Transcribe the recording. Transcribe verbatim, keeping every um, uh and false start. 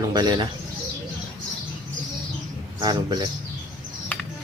ลงไปเลยนะ ราดลงไปเลย